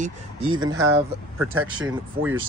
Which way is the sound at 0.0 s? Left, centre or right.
Centre.